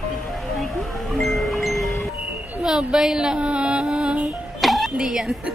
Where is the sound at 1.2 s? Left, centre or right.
Centre.